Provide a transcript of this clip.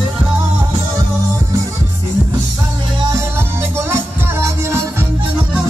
Siempre sale adelante con la cara bien al frente, no.